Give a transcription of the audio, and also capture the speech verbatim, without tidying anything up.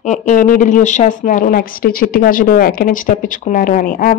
ఏ needle use చేస్తున్నారు, next చిట్టి గాజులు ఎక్కడి నుంచి తెప్పించుకున్నారు అని. ఆ.